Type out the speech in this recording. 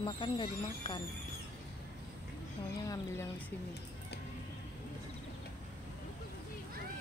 Makan nggak dimakan, maunya ngambil yang di sini.